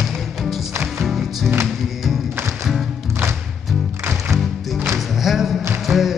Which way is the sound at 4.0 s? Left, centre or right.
Right.